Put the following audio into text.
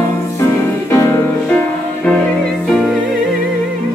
Sea to shining sea.